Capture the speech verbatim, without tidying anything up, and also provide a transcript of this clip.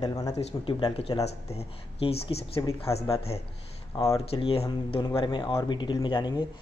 डलवाना तो इसमें ट्यूब डाल के चला सकते हैं। ये इसकी सबसे बड़ी खास बात है। और चलिए हम दोनों के बारे में और भी डिटेल में जानेंगे।